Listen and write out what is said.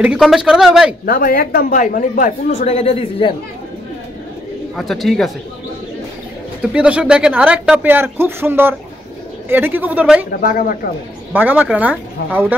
এটা কি কম বেশ করা যাবে ভাই? না ভাই, একদম ভাই, মানিক ভাই 1500 টাকা দিয়ে দিয়েছি যান। আচ্ছা ঠিক আছে। তো প্রিয় দর্শক দেখেন আর একটা পেয়ার খুব সুন্দর। এটা কি কবুতর ভাই? এটা বাগা মাকড়া ভাই। বাগা মাকড়া না? হ্যাঁ, ওটার।